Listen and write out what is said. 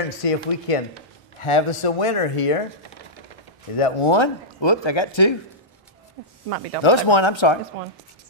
And see if we can have us a winner here. Is that one? Whoops, I got two. Might be double. That's one, I'm sorry. It's one.